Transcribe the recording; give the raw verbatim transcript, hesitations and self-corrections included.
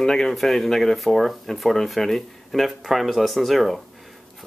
Negative infinity to negative four and four to infinity, and f prime is less than zero.